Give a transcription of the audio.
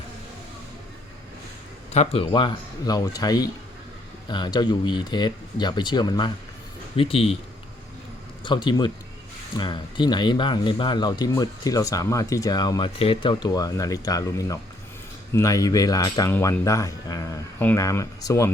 ถ้าเผื่อว่าเราใช้ เจ้า UV test อย่าไปเชื่อมันมาก วิธี เข้าที่มืด ที่ไหนบ้างในบ้านเราที่มืดที่เราสามารถที่จะเอามา test เจ้าตัวนาฬิกา Luminox ในเวลากลางวันได้ ห้องน้ำส้วม